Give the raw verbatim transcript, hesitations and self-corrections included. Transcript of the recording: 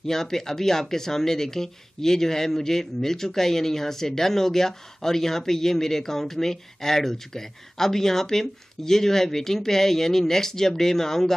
यहाँ पे अभी आपके सामने देखें ये जो है मुझे मिल चुका है, यानी यहाँ से डन हो गया और यहाँ पे ये मेरे अकाउंट में ऐड हो चुका है। अब यहाँ पे ये जो है वेटिंग पे है, यानी नेक्स्ट जब डे मैं आऊँगा।